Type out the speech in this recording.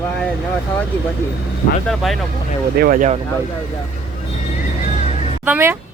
નવા થવા દી પછી. હાલ તાર ભાઈનો ફોન આવ્યો, દેવા જવાનું બાઈક. જાઓ, જાઓ. તમે?